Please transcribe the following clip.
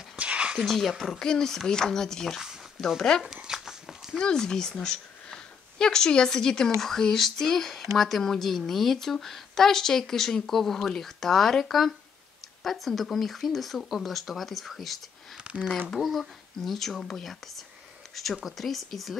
Тоді я прокинусь, вийду на двір. Добре? Ну, звісно ж. Якщо я сидітиму в хижці, матиму дійницю та ще й кишенькового ліхтарика. Петсон допоміг Фіндусу облаштуватись в хижці. Не було нічого боятися, що котрийсь із